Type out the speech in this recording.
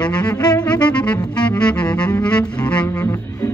(no speech)